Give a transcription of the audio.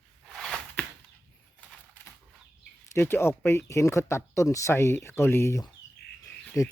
เดี๋ยวจะออกไปเห็นเขาตัดต้นไทรเกาหลีอยู่ เดี๋ยว